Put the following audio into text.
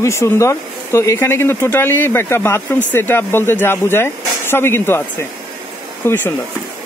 খুবই সুন্দর। তো এখানে কিন্তু টোটালি একটা বাথরুম সেট বলতে যা বোঝায় সবই কিন্তু আছে, খুবই সুন্দর।